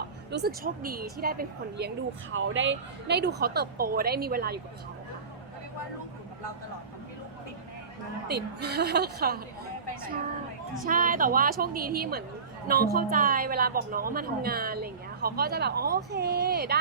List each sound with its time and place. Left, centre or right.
0.3 s a woman's voice: centre
8.3 s a woman's voice: centre
10.8 s a woman's voice: centre